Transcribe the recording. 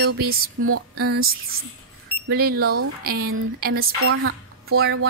Will be small, really low, and MS4 41.